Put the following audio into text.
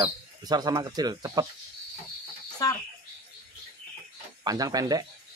Besar sama kecil, cepet. Besar. Panjang pendek.